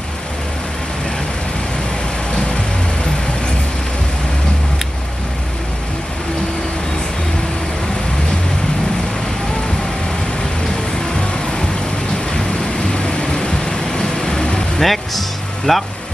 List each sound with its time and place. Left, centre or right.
12.9 s vehicle: left
14.8 s music: centre